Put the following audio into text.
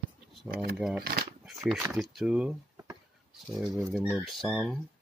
So I got 52. So we will remove some.